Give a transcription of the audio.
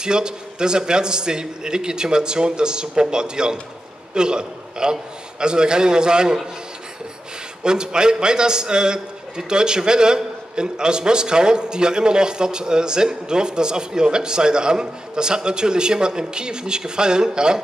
Deshalb wäre es die Legitimation, das zu bombardieren. Irre. Ja? Also da kann ich nur sagen, und weil das die Deutsche Welle aus Moskau, die ja immer noch dort senden dürfen, das auf ihrer Webseite haben, das hat natürlich jemandem in Kiew nicht gefallen. Ja?